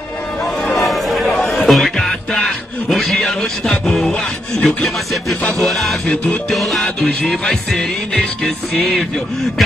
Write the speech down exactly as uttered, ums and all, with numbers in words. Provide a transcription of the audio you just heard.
Oi gata, hoje a noite tá boa e o clima sempre favorável. Do teu lado hoje vai ser inesquecível.